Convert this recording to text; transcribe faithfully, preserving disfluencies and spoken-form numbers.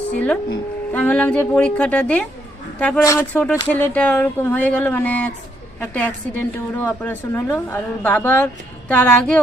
ছিল। তো আমি বললাম যে পরীক্ষাটা দে। তারপরে আমার ছোট ছেলেটা ওরকম হয়ে গেল, মানে একটা অ্যাক্সিডেন্টে ওরও অপারেশন হলো, আর ওর বাবার তার আগে।